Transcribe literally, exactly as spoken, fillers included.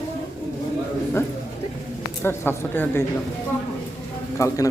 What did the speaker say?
হ্যাঁ হ্যাঁ, সাতশো টাকা দিয়েছিলাম কালকে না।